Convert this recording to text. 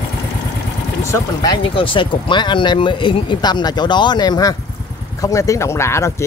Trên shop mình bán những con xe cục máy, anh em yên tâm là chỗ đó anh em ha. Không nghe tiếng động lạ đâu, chỉ.